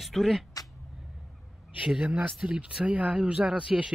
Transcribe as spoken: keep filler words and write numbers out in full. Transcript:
Który? siedemnastego lipca, ja już zaraz jesień.